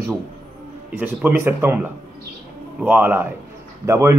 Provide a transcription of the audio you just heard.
Jour. Et c'est ce 1er septembre là. Voilà. D'abord, ils